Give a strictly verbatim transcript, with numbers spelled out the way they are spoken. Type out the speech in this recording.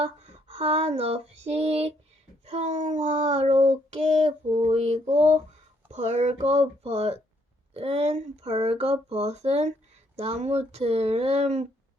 한없이 평화롭게 보이고 벌거벗은 벌거벗은 나무들은.